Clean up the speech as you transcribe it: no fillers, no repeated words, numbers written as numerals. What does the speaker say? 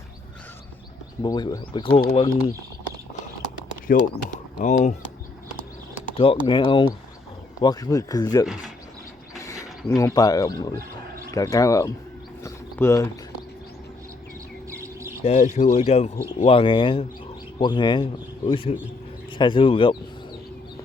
ไปโคกวัง โจกเอา เจาะแงเอา วัชพืชคือจะ งอป่าครับ จากการครับ เพื่อ จะช่วยกันวางแห ใส่สรุปครับ